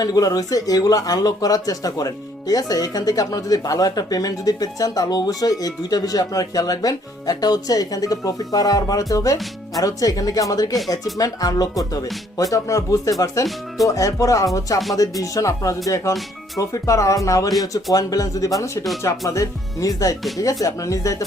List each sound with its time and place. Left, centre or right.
0.0 s speech: left